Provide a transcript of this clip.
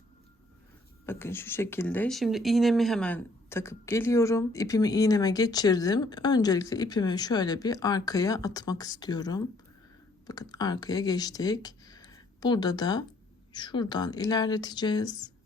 Bakın şu şekilde. Şimdi iğnemi hemen takıp geliyorum. İpimi iğneme geçirdim. Öncelikle ipimi şöyle bir arkaya atmak istiyorum. Bakın arkaya geçtik. Burada da şuradan ilerleteceğiz.